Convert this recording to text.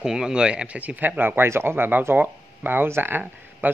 Cùng mọi người em sẽ xin phép là quay rõ và báo giá.